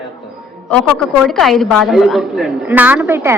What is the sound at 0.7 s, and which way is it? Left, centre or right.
A woman's voice, centre.